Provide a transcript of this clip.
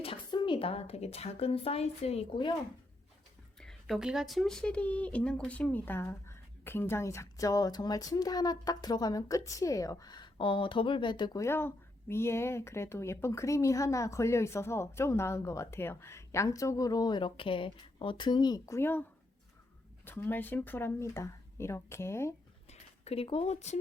작습니다. 되게 작은 사이즈이고요. 여기가 침실이 있는 곳입니다. 굉장히 작죠? 정말 침대 하나 딱 들어가면 끝이에요. 더블 베드고요. 위에 그래도 예쁜 그림이 하나 걸려 있어서 좀 나은 것 같아요. 양쪽으로 이렇게 등이 있고요. 정말 심플합니다. 이렇게. 그리고